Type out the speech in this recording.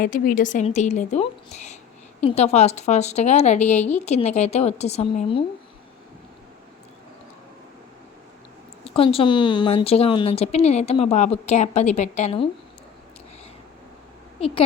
అయితే వీడియోస్ ఏం తీయలేదు. ఇంకా ఫాస్ట్ ఫాస్ట్గా రెడీ అయ్యి కిందకైతే వచ్చేసాం మేము. కొంచెం మంచిగా ఉందని చెప్పి నేనైతే మా బాబుకి క్యాప్ అది పెట్టాను. ఇక్కడ.